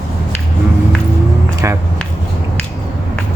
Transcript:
อืมครับ